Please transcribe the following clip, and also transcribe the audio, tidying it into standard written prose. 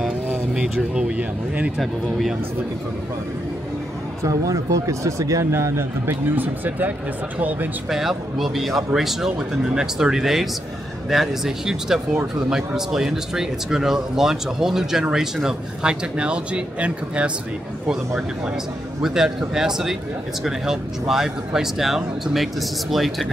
A major OEM or any type of OEMs looking for the product. So I want to focus just again on the big news from CITEC is the 12-inch fab will be operational within the next 30 days. That is a huge step forward for the microdisplay industry. It's going to launch a whole new generation of high technology and capacity for the marketplace. With that capacity, it's going to help drive the price down to make this display technology.